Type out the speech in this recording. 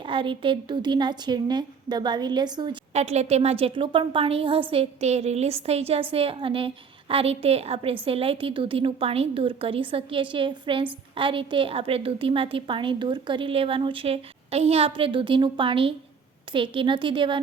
આ રીતે દૂધીના છીણને દબાવી લેશું, એટલે તેમાં જેટલું પણ પાણી હશે તે રિલીઝ થઈ જશે અને આ રીતે આપણે સહેલાઈથી દૂધીનું પાણી દૂર કરી શકીએ છીએ. ફ્રેન્ડ્સ, આ રીતે આપણે દૂધીમાંથી પાણી દૂર કરી લેવાનું છે. અહીંયા આપણે દૂધીનું પાણી ફેંકી નથી દેવાનું.